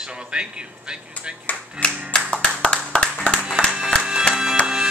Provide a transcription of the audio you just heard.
So thank you, thank you, thank you.